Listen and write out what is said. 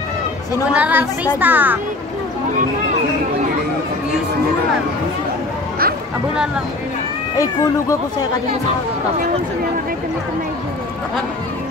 Sino na artista? Abo na lang. Ay, kulog ako sa'yo, kadi mo.